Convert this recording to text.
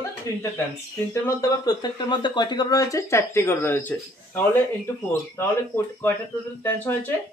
তিনটা টেন্স, তিনটের মধ্যে আবার প্রত্যেকটার মধ্যে কয়টি করে রয়েছে? চারটি করে রয়েছে। তাহলে ইন্টু 4, তাহলে কয়টা টোটাল টেন্স হয়েছে?